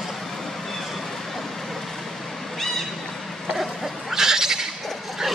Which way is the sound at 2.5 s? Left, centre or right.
Centre.